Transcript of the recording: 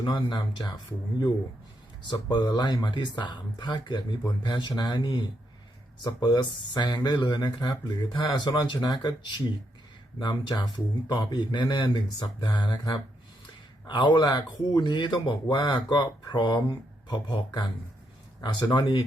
นอลนำจ่าฝูงอยู่ สเปอร์ไล่มาที่ 3 ถ้าเกิดมีผลแพ้ชนะนี่ สเปอร์สแซงได้เลยนะครับ หรือถ้าอาร์เซนอลชนะก็ฉีก นำจ่าฝูงต่อไปอีกแน่ๆ 1 สัปดาห์นะครับ เอาล่ะคู่นี้ต้องบอกว่าก็พร้อมพอๆกัน อาร์เซนอลนี่